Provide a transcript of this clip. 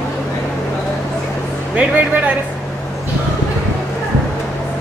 Wait, wait, wait, Iris.